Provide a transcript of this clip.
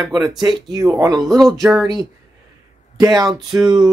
I'm going to take you on a little journey down to